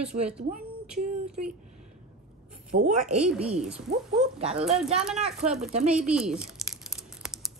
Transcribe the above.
With 1, 2, 3, 4 ABs. Whoop, whoop. Gotta love Diamond Art Club with them ABs.